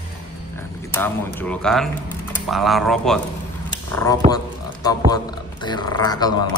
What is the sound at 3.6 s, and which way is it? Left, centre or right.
Speech, centre.